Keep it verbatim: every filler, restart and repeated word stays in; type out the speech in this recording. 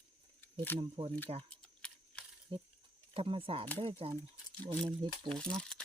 เห็ดน้ำฝนจ้ะ เห็ด ธรรมศาสตร์เด้อจ้ะบ่แม่นเห็ดปลูกเนาะ